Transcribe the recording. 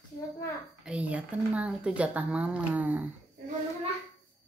Iya tenang, itu jatah mama. Nah.